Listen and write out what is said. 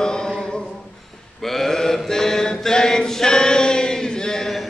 But then things changed.